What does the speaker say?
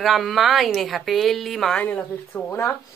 Mai nei capelli, mai nella persona.